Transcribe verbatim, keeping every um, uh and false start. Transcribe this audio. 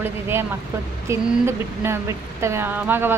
ಉಳಿದಿದೆ. ಮಕ್ಕಳು ತಿಂದು ಬಿಟ್ಟು ಬಿಡ್ತವೆ. ಅವಾಗವಾಗ.